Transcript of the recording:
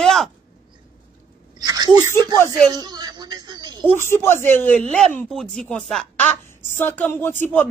Ou sipoze rele m pou di konsa, a, Sankan m gon ti pwoblèm.